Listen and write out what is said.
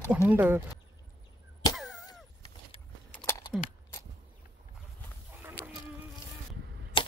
ഉണ്ട്.